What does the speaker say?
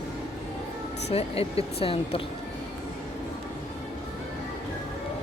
Це Епіцентр.